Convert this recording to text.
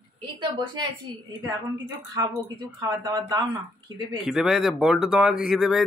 এই তো বসে আছি। এই তো এখন কিছু খাবো, কিছু খাবার দাবার দাও না, খিদে পেয়েছে। খিদে পেয়েছে বল্টু, তোমার কি খিদে পেয়েছে?